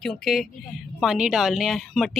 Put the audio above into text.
क्योंकि पानी डालने हैं। मिट्टी।